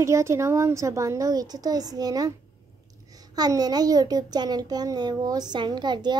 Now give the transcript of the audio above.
Video थी ना वो हमसे बंद हो गई थी, तो इसलिए ना हमने ना यूट्यूब चैनल पे हमने वो सेंड कर दिया।